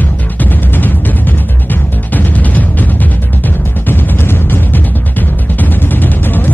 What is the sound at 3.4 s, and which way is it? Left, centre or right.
Music, left.